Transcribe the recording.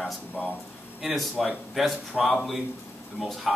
Basketball. And it's like, that's probably the most high.